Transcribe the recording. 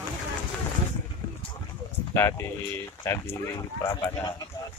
Kita di Candi Prambanan.